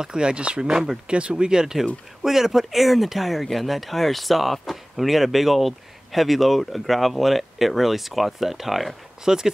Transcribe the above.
Luckily, I just remembered, guess what we got to do? We got to put air in the tire again. That tire's soft, and when you got a big old heavy load of gravel in it, it really squats that tire. So let's get